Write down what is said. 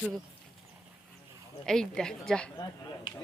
শুধু। এই দেখ, যা।